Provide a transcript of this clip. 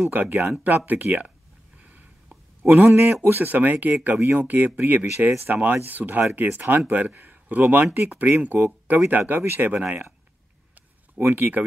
का ज्ञान प्राप्त किया। उन्होंने उस समय के कवियों के प्रिय विषय समाज सुधार के स्थान पर रोमांटिक प्रेम को कविता का विषय बनाया। उनकी कविता।